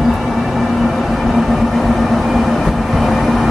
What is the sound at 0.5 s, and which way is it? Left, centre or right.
Train, centre.